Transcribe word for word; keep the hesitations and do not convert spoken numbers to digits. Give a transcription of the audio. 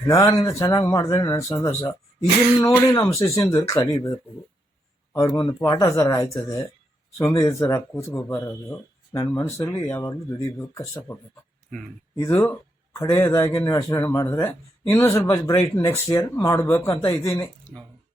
ಎಲ್ಲರಿಂದ ಚೆನ್ನಾಗಿ ಮಾಡಿದ್ರೆ ನನಗೆ ಸಂತೋಷ. ಇದನ್ನು ನೋಡಿ ನಮ್ಮ ಶಿಷ್ಯಂದರು ಕಲಿಬೇಕು. ಅವ್ರಿಗೊಂದು ಪಾಠ ಥರ ಆಯ್ತದೆ. ಸೋಂಬೇರಿ ಥರ ಕೂತ್ಕೋಬಾರದು. ನನ್ನ ಮನಸ್ಸಲ್ಲಿ ಯಾವಾಗಲೂ ದುಡಿಬೇಕು, ಕಷ್ಟಪಡಬೇಕು. ಹ್ಮ್. ಇದು ಕಡೆಯದಾಗಿ ಯೋಚನೆ ಮಾಡಿದ್ರೆ ಇನ್ನೂ ಸ್ವಲ್ಪ bright next year ಮಾಡಬೇಕು ಅಂತ ಇದ್ದೀನಿ. ಹ್ಮ್.